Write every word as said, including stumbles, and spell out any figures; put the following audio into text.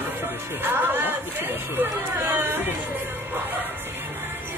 몇 시? 몇 시? 어? 몇 시? 일곱 시.